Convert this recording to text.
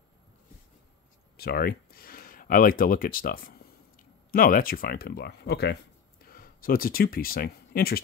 Sorry. I like to look at stuff. No, that's your firing pin block. Okay. So it's a two-piece thing. Interesting.